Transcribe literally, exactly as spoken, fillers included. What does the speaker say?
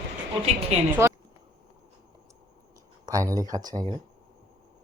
ও ঠিক খেয়ে নেবে। ফাইনালি খাচ্ছে নাকি রে?